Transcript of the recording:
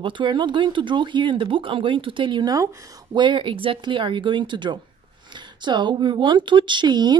But we are not going to draw here in the book. I'm going to tell you now where exactly are you going to draw. So we want to change.